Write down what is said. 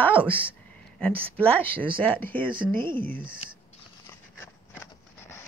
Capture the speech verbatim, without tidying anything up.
House and splashes at his knees.